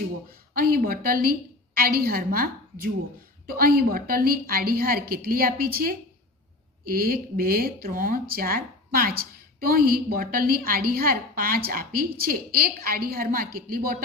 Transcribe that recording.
જુઓ, અહીં બોટલની આડીહારમાં જુઓ તો અહીં બોટલની આડીહાર કેટલી આપી છે? 1, 2, 3, 4, 5. તો અહીં બોટલની આડીહાર 5 આપી છે. એક આડીહારમાં કેટલી બોટલ?